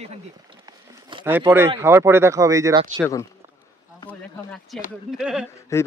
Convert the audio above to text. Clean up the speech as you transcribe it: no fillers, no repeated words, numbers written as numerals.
হ্যাঁ, পরে আবার পরে দেখা হবে। এই যে রাখছি এখন। এই।